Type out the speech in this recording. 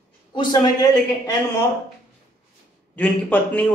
कुछ समय के लिए, लेकिन एन मोर जो इनकी पत्नी।